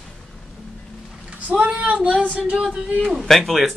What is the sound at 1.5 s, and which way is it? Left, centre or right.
Child singing, right.